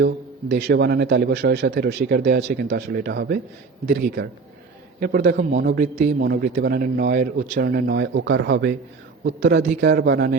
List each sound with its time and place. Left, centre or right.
0.0 s a man's voice: right